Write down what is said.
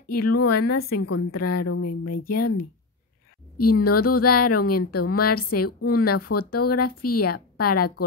Y Luana se encontraron en Miami y no dudaron en tomarse una fotografía para